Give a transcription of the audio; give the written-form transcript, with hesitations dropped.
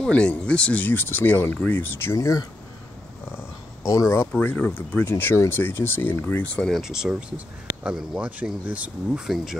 Morning, this is Eustace Leon Greaves Jr., owner-operator of the Bridge Insurance Agency and Greaves Financial Services. I've been watching this roofing job.